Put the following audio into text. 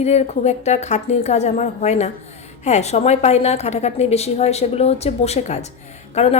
খুব একটা খাটনির কাজ আমার হয় না। হ্যাঁ, সময় পাই না, খাটাখাটনি বেশি হয়, সেগুলো হচ্ছে বসে কাজ। কারণ।